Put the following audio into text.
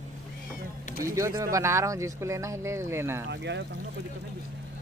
Video तो मैं बना रहा हूँ, जिसको लेना है ले लेना। आगे आया ना, कोई दिक्कत नहीं।